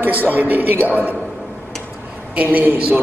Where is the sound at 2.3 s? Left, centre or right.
Right.